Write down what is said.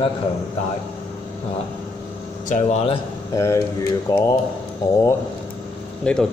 加強大啊！就係話咧，如果我呢度。